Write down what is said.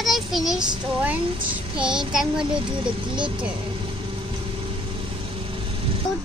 I finished orange paint, I'm going to do the glitter.